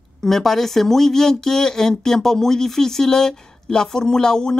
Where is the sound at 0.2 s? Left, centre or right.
Centre.